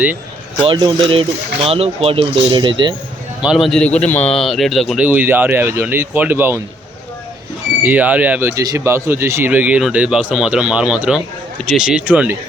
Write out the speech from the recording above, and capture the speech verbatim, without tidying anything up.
Quality ఉంటే rate మాలు quality ఉంటుంది rate అయితే. మాలు మంచిగా లేకుంటే మా రేటు తక్కువ ఉంటుంది. ఇది ఆరు యాభై చూడండి, ఇది క్వాలిటీ బాగుంది. ఈ ఆరు యాభై వచ్చేసి బాక్స్ వచ్చేసి ఇరవై కేజీలు ఉంటుంది బాక్స్ మాత్రం. మాల్ మాత్రం వచ్చేసి చూడండి.